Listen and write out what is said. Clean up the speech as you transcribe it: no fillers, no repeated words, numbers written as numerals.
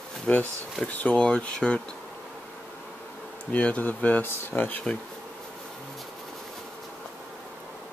Vest, extra large shirt. Yeah, there's a vest, actually.